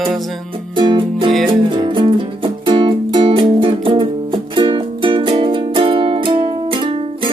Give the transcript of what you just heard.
Yeah.